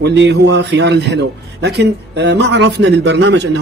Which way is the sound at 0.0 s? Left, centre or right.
Right.